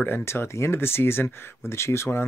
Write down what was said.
Until at the end of the season when the Chiefs went on